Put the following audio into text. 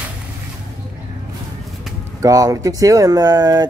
Còn chút xíu em.